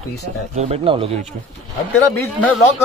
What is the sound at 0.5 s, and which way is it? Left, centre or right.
Speech, centre.